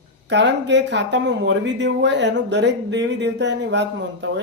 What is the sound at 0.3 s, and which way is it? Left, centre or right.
Speech, right.